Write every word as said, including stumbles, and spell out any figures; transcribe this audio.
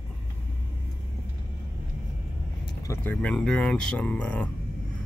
Looks like they've been doing some uh,